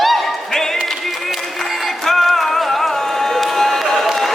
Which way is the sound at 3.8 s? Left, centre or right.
Centre.